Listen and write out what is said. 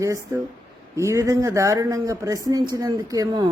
చేస్తూ ఈ విధంగా దారుణంగా ప్రశ్నించినందుకేమో.